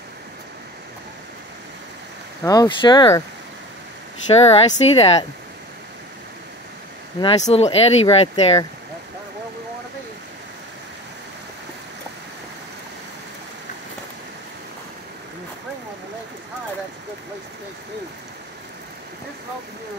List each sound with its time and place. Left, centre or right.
2.4 s speech: centre
4.3 s speech: left
7.2 s speech: left